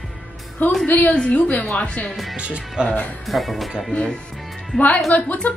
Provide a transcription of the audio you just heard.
Whose videos you been watching? It's just proper vocabulary. Why? Like, what's up?